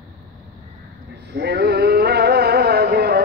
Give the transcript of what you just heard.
بسم الله.